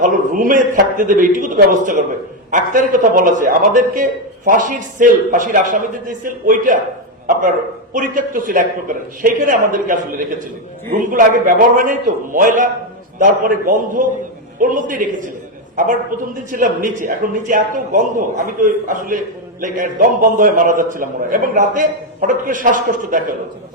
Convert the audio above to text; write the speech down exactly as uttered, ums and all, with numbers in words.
ভালো রুমে থাকতে দেবে, এইটুকু তো ব্যবস্থা করবে। আক্তারের কথা বলা আছে, আমাদেরকে ফাঁসির সেল, ফাঁসির আসামিদের যে সেল, ওইটা আপনার পরিত্যক্ত ছিল এক প্রকারের, সেইখানে আমাদেরকে আসলে রেখেছিল। রুমগুলো আগে ব্যবহার হয় নাই তো, ময়লা, তারপরে গন্ধ, ওর মধ্যেই রেখেছিল। আবার প্রথম দিন ছিলাম নিচে, এখন নিচে এত গন্ধ, আমি তো আসলে লাইক দম বন্ধ হয়ে মারা যাচ্ছিলাম মনে হয়। এবং রাতে হঠাৎ করে শ্বাসকষ্ট দেখালো।